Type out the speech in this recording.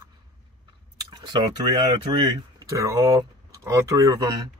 So 3 out of 3, they're all 3 of them.